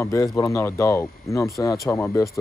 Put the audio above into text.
My best, but I'm not a dog. You know what I'm saying? I try my best to.